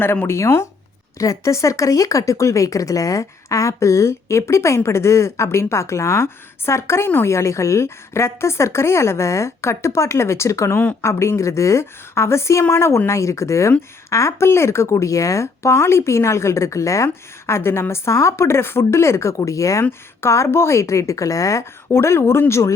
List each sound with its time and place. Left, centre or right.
0.0 s speech: left
1.2 s speech: left
7.3 s speech: left
13.1 s speech: left
19.9 s speech: left
21.9 s speech: left